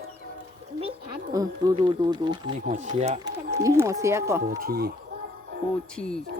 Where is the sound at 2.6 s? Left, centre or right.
Right.